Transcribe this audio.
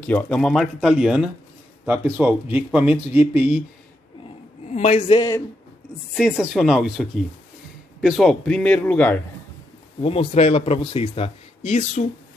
Aqui, ó, é uma marca italiana, tá, pessoal? De equipamentos de EPI, mas é sensacional isso aqui. Pessoal, primeiro lugar, vou mostrar ela para vocês, tá? Isso.